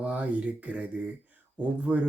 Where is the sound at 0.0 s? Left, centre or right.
Right.